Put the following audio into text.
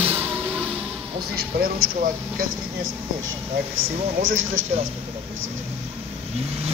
Musíš preručkovať, keď zhydne, zhyneš. Tak si môžeš ísť ešte raz potom, ak chceš.